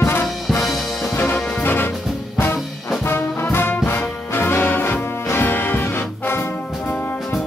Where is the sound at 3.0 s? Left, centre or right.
Left.